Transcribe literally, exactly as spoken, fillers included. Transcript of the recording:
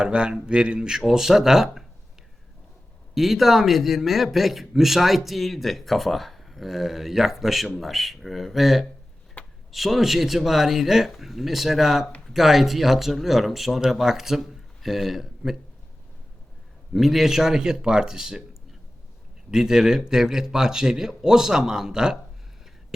Ver, verilmiş olsa da idam edilmeye pek müsait değildi kafa e, yaklaşımlar. E, ve sonuç itibariyle mesela gayet iyi hatırlıyorum. Sonra baktım e, Milliyetçi Hareket Partisi lideri Devlet Bahçeli o zaman da